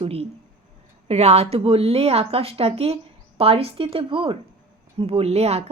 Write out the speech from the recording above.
রাত বললে আকাশটাকে পারিস দিতে ভোর, বললে।